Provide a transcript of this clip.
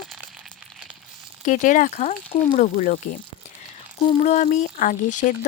কেটে রাখা কুমড়োগুলোকে। কুমড়ো আমি আগে সেদ্ধ।